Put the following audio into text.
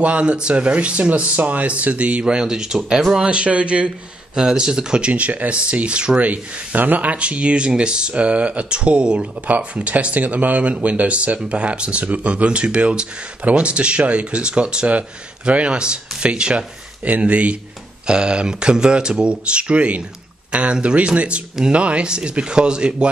One that's a very similar size to the Rayon Digital Everon I showed you. This is the Kohjinsha SC3. Now, I'm not actually using this at all, apart from testing at the moment, Windows 7 perhaps, and some Ubuntu builds, but I wanted to show you because it's got a very nice feature in the convertible screen. And the reason it's nice is because it